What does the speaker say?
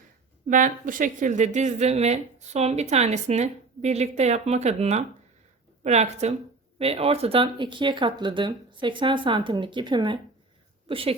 Ben bu şekilde dizdim ve son bir tanesini birlikte yapmak adına bıraktım ve ortadan ikiye katladım. 80 santimlik ipimi bu şekilde.